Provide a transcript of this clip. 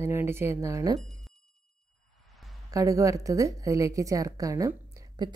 അതിനുവേണ്ടി ചെയ്യുന്നതാണ്. കടുക് വറുത്തത് അതിലേക്ക് ചേർക്കുകയാണ്. അപ്പോൾ